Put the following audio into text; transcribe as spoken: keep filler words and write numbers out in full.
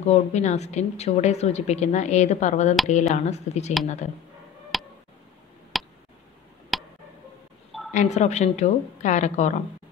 Godwin Austin ചുവടെ സൂചിപ്പിക്കുന്ന ഏത് പർവ്വതനിരയിലാണ് സ്ഥിതി ചെയ്യുന്നത്? Answer option two, Karakoram.